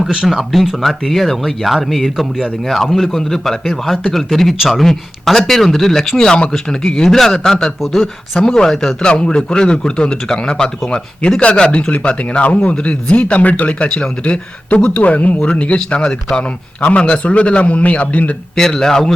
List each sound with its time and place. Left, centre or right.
0.0 s speech: centre
0.3 s a man's voice: centre
7.8 s speech: centre
8.4 s a man's voice: centre; by 18.3 s left
18.5 s a man's voice: centre